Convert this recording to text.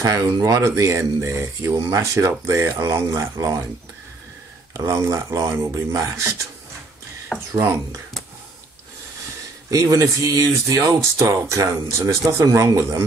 Cone right at the end there, you will mash it up there along that line. Along that line will be mashed. It's wrong. Even if you use the old style cones, and there's nothing wrong with them.